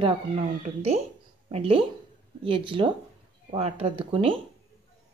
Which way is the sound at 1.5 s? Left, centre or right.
Right.